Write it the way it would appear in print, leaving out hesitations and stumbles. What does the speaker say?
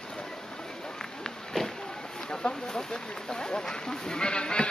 Nouvelle appel.